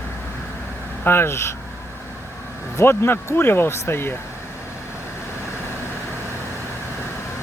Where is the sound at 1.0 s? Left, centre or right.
Left.